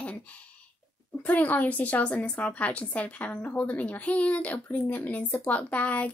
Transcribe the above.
And putting all your seashells in this little pouch instead of having to hold them in your hand or putting them in a Ziploc bag.